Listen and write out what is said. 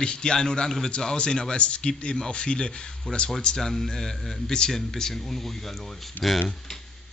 Die eine oder andere wird so aussehen, aber es gibt eben auch viele, wo das Holz dann ein bisschen unruhiger läuft. Ne? Ja.